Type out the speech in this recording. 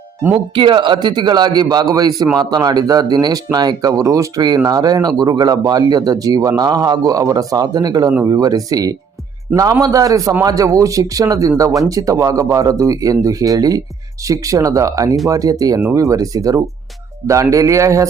ಮುಖ್ಯ ಅತಿಥಿಗಳಾಗಿ ಭಾಗವಹಿಸಿ ಮಾತನಾಡಿದ ದಿನೇಶ್ ನಾಯ್ಕ್ ಅವರು ಶ್ರೀ ನಾರಾಯಣ ಗುರುಗಳ ಬಾಲ್ಯದ ಜೀವನ ಹಾಗೂ ಅವರ ಸಾಧನೆಗಳನ್ನು ವಿವರಿಸಿ, ನಾಮಧಾರಿ ಸಮಾಜವು ಶಿಕ್ಷಣದಿಂದ ವಂಚಿತವಾಗಬಾರದು ಎಂದು ಹೇಳಿ ಶಿಕ್ಷಣದ ಅನಿವಾರ್ಯತೆಯನ್ನು ವಿವರಿಸಿದರು. ದಾಂಡೇಲಿಯ.